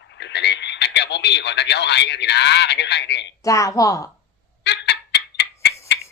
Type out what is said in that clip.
จังซั่นเด้ คันเจ้าบ่มีข้อยก็สิเอาให้จังซี่นะ ก็ยังไคเด้ จ้าพ่อ